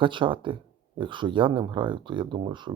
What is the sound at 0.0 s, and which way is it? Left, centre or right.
Speech, right.